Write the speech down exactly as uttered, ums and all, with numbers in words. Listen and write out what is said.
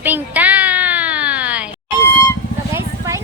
Shopping time. તો guys.